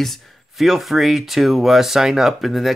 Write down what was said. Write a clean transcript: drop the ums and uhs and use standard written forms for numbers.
Feel free to sign up in the next.